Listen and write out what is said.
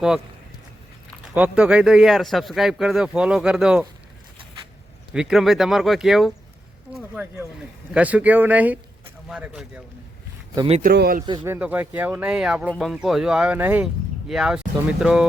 કોક કોક તો કહી દો યાર, સબસ્ક્રાઈબ કરી દો, ફોલો કરી દો. વિક્રમભાઈ, તમારે કોઈ કેવું? કોઈ કેવું નહીં. કશું કેવું નહીં? અમારે કોઈ કેવું નહીં. તો મિત્રો, અલ્પેશભાઈ તો કોઈ કહેવું નહીં. આપણો બંકો હજુ આવ્યો નહીં, એ આવશે. તો મિત્રો.